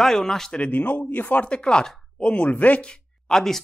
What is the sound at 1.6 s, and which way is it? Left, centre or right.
Speech, centre.